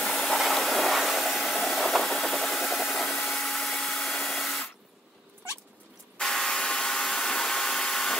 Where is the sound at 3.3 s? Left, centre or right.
Centre.